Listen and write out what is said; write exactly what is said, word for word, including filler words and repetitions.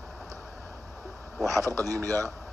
Waa xaafad qadiimiya.